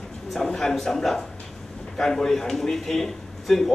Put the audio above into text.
สำคัญสำหรับ การบริหารมูลนิธิซึ่ง